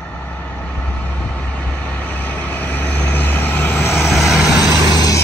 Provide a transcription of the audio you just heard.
(no speech)